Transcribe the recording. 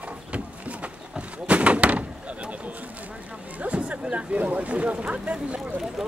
Non, c'est ça là.